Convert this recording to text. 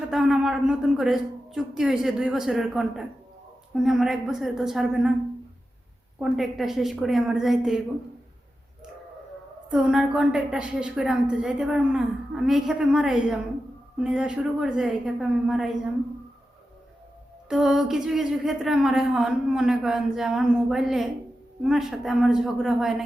তখন আমার নতুন করে চুক্তি হয়েছে 2 বছরের কন্ট্রাক্ট। উনি আমার 1 বছরে তো ছাড়বে না, কন্ট্রাক্টটা শেষ করে আমার যাইতে হইব। তো ওনার কন্ট্রাক্টটা শেষ করে আমি তো যাইতে পারব না, আমি এই খেপে মারাই যাব। উনি যা শুরু করছে এই খেপে আমি মারাই যাব। তো কিছু কিছু ক্ষেত্রে আমার এখন মনে করেন যে আমার মোবাইলে ওনার সাথে আমার ঝগড়া হয় না।